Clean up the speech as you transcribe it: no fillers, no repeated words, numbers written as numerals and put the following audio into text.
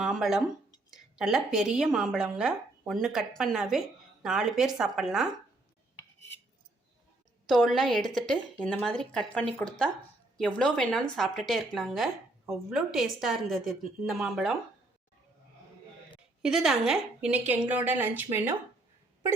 மாம்பழம் நல்லா பெரிய மாம்பழங்க. ஒன்று கட் பண்ணாவே 4 பேர் சாப்பிட்லாம். தோல்லாம் எடுத்துட்டு இந்த மாதிரி கட் பண்ணி கொடுத்தா எவ்வளோ வேணாலும் சாப்பிட்டுட்டே இருக்கலாங்க. அவ்வளோ டேஸ்ட்டாக இருந்தது இந்த மாம்பழம். இதுதாங்க இன்றைக்கி எங்களோட லன்ச் மெனு.